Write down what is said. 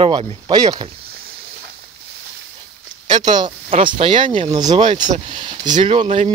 Дровами. Поехали. Это расстояние называется зеленая.